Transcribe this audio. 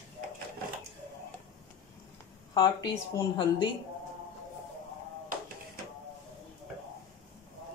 Half tea spoon हल्दी।